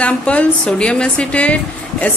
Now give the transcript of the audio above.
Example, sodium acetate,